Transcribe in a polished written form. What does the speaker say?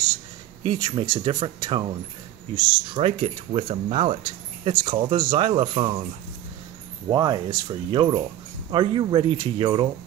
Each makes a different tone. You strike it with a mallet. It's called a xylophone. Y is for yodel. Are you ready to yodel?